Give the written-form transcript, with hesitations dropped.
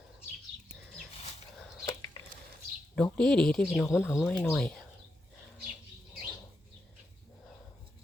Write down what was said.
ดกดีดีที่พี่น้องมันหังน้อยหน่อย